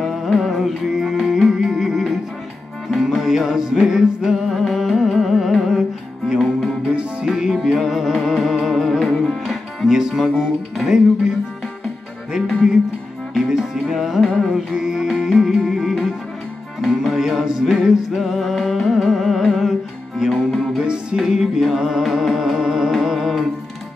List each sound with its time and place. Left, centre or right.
0.0 s music: centre
4.6 s music: centre
6.9 s music: right
7.2 s music: centre
20.8 s music: centre
21.2 s music: centre